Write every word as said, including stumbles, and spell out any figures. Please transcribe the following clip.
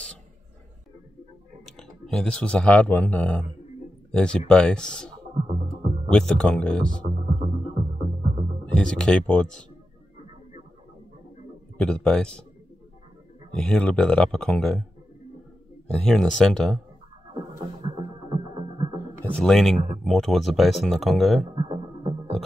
Yeah, this was a hard one. Um, there's your bass with the congos. Here's your keyboards, a bit of the bass. You hear a little bit of that upper Congo. And here in the center, it's leaning more towards the bass than the Congo. The